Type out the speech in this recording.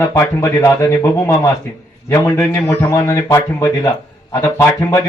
पाठिंबा दिला. आदरणीय बबू मामा असतील, या मंडळींनी मोठ्या मानाने पाठिंबा दिला. आता पाठिंबा.